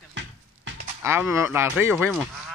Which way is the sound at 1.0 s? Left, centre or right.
Centre.